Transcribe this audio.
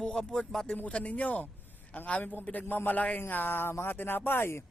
Subukan po at matimusan ninyo ang aming pong pinagmamalaking mga tinapay.